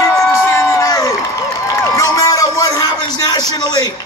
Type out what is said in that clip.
To stand united. No matter what happens nationally.